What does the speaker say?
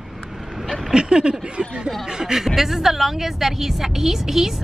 This is the longest that he's.